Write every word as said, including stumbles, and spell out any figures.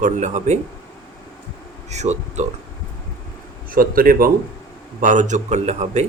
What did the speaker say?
করলে হবে সত্তর। সত্তর এবং বারো যোগ করলে হবে।